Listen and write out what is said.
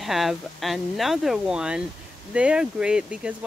Have another one. They're great because